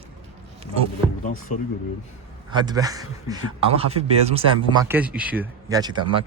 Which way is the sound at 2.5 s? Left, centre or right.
Centre.